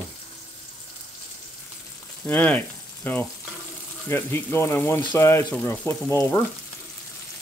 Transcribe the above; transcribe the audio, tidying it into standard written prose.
All right, so we got the heat going on one side, so we're going to flip them over.